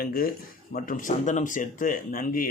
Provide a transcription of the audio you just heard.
மற்றும் சந்தனம் சேர்த்து நன்கு.